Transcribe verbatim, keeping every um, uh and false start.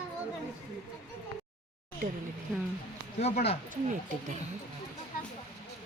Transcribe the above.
ಹಾಂ, ಸುಮ್ಮನೆ ಇಟ್ಟಿದ್ದಾರೆ.